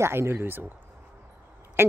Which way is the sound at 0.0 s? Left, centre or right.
Right.